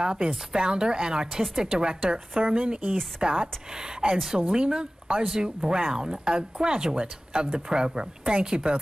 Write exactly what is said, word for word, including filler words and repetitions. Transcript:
Is founder and artistic director Thurman E. Scott and Solima Arzu Brown, a graduate of the program. Thank you both.